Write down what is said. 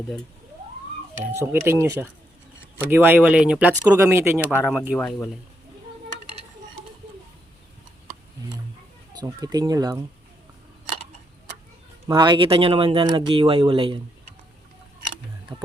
Idol. Ayan, sungkitin nyo siya. Pag-iwa-iwalay nyo, flat screw gamitin nyo para mag-iwa-iwalay. Ayan. Sungkitin nyo lang. Makikita nyo naman dyan nag-iwa-iwalay yan. Ayan. Tapos